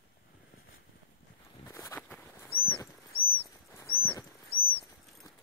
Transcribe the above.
(no speech)